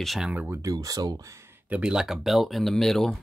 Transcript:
Chandler would do. So there'll be like a belt in the middle.